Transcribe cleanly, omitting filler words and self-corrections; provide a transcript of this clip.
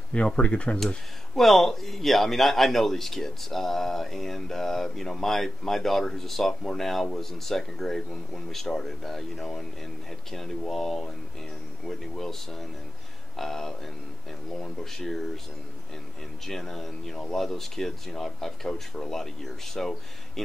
You know, a pretty good transition. Well, yeah, I mean, I know these kids, and you know, my daughter, who's a sophomore now, was in second grade when we started, you know, and had Kennedy Wall and Whitney Wilson and Lauren Boshears and Jenna, and, you know, a lot of those kids, you know, I've coached for a lot of years. So, you